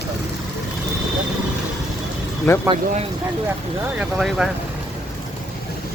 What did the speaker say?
મેપમાં જોવાનું ચાલુ રાખવું છે તમારી પાસે.